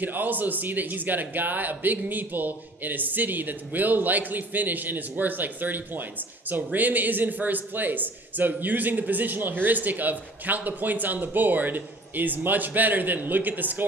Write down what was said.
Can also see that he's got a guy, a big meeple, in a city that will likely finish and is worth like 30 points. So Rhym is in first place. So using the positional heuristic of count the points on the board is much better than look at the score.